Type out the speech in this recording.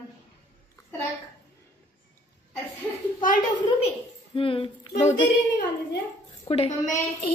Part of ruby. बहुतेक. निघाले ते. कुठे? मम्मी.